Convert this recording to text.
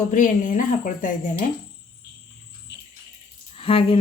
ಕೊಬ್ಬರಿ ಎಣ್ಣೆಯನ್ನು ಹಾಕ್ಕೊಳ್ತಾ ಇದ್ದೇನೆ. ಹಾಗೆ.